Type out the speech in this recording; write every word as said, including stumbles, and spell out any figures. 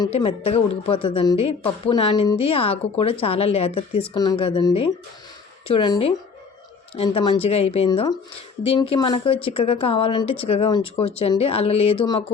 అంటే మెత్తగా ఉడికిపోతుందండి. పప్పు నానింది, ఆకు కూడా చాలా లేత తీసుకున్నాం కదండి. చూడండి ఎంత మంచిగా అయిపోయిందో. దీనికి మనకు చిక్కగా కావాలంటే చిక్కగా ఉంచుకోవచ్చండి. అలా లేదు మాకు.